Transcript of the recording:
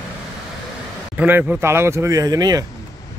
8 9 foot ତାଳ ଗଛରେ ଦିଆହେଇଛି ନାଇଁ?